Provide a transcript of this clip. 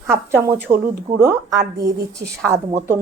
Half চামচ হলুদ গুঁড়ো আর দিয়ে দিচ্ছি স্বাদ মতো।